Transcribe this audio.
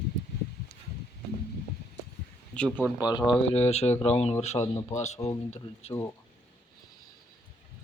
હજુ પણ પાછો આવી રહ્યો છે એક રાઉન્ડ વરસાદનો પાછો મિત્રો, જુઓ.